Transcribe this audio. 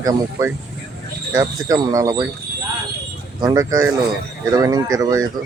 ఇంకా 30, క్యాప్సికమ్ 40, దొండకాయలు 20 నుంచి 25.